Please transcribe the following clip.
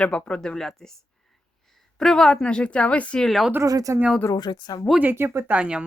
Треба продивлятись. Приватне життя, весілля, одружиться, не одружиться, будь-які питання.